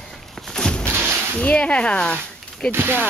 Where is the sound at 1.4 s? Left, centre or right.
Left.